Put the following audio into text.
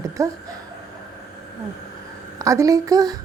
എടുത്ത് അതിലേക്ക്.